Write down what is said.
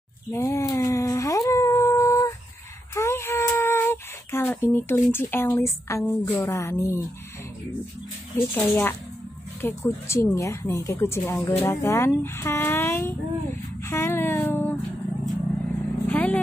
Nah, halo. Hai hai. Kalau ini kelinci Alice Anggora nih. Ini kayak kucing ya. Nih, kayak kucing Anggora kan. Hai. Halo. Halo.